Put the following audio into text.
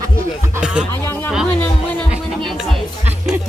เอายองยองมือหนึ่งมือหนึ่งมือหนึ่งเองสิ